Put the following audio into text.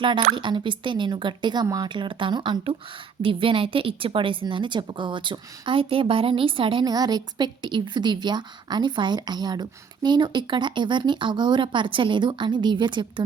మాట్లాడాలి అనిపిస్తే నేను గట్టిగా మాట్లాడతాను అంటూ దివ్యనైతే ఇచ్చి పడేసిందని చెప్పుకోవచ్చు. అయితే భరణి సడన్గా రెస్పెక్ట్ ఇవ్వు దివ్య అని ఫైర్ అయ్యాడు. నేను ఇక్కడ ఎవరిని అగౌరవపరచలేదు అని దివ్య చెప్తుంది.